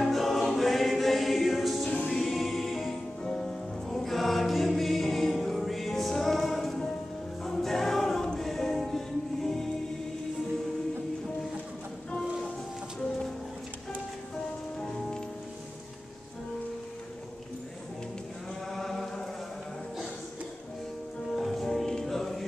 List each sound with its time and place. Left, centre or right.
0.0 s choir: centre
1.9 s music: centre
2.1 s music: centre
18.7 s chant: centre
21.3 s music: centre